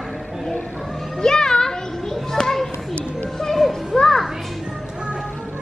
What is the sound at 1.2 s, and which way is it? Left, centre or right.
Children playing, centre.